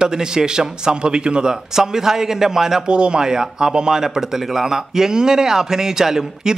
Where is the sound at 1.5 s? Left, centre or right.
Centre.